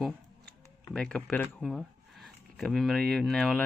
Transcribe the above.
Backup पे रखूँगा कि कभी मेरा ये नया वाला।